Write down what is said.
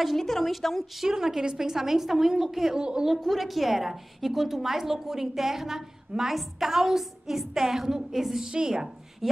De literalmente dar um tiro naqueles pensamentos, tamanho loucura que era. E quanto mais loucura interna, mais caos externo existia. E